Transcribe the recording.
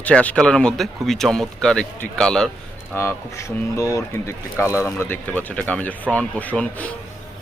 হচ্ছে অ্যাশ কালারের মধ্যে খুবই চমৎকার একটি কালার, খুব সুন্দর কিন্তু একটি কালার আমরা দেখতে পাচ্ছি। এটা কামিজের ফ্রন্ট পোর্শন।